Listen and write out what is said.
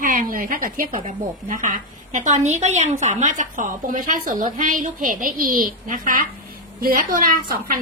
พงเลยถ้าเกิดเทียบกับระบบนะคะ แต่ตอนนี้ก็ยังสามารถจะขอโปรโมชั่นส่วนลดให้ลูกเพจได้อีกนะคะ เหลือตัวละ